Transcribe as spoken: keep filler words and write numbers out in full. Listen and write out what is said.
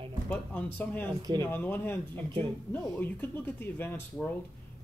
I know. But on some hand, you know, on the one hand, you do I'm kidding. no. You could look at the advanced world.